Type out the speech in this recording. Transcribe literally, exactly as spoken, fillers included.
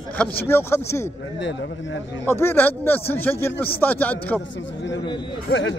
خمسمية وخمسين. لا لا باغينا ألفين. وبين هاد الناس جايين من السطات عندكم.